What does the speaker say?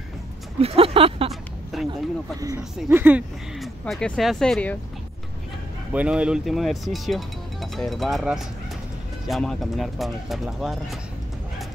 31 para que sea serio. Para que sea serio. Bueno, el último ejercicio va a ser barras. Ya vamos a caminar para donde están las barras.